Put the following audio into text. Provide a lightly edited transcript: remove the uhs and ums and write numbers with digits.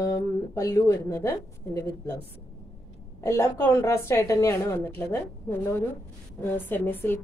പല്ലു വരുന്നത്. ഇതിന്റെ വിത്ത് ബ്ലൗസ് എല്ലാം കോൺട്രാസ്റ്റ് ആയിട്ട് തന്നെയാണ് വന്നിട്ടുള്ളത്. നല്ലൊരു സെമി സിൽക്ക്.